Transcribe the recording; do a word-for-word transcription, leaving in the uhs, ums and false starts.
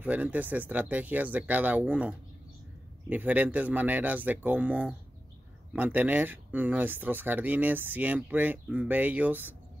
Diferentes estrategias de cada uno, diferentes maneras de cómo mantener nuestros jardines siempre bellos.